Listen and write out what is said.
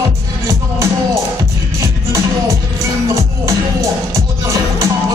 No more. Kick in the door, within the 4-4. All your whole.